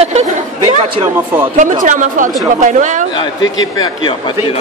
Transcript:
Vem cá tirar uma foto. então. Vamos Tirar uma foto do Papai Noel? Ah, fica em pé aqui, ó, pra tirar.